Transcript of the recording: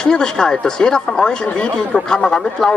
Schwierigkeit, dass jeder von euch in Videokamera mitlaufen.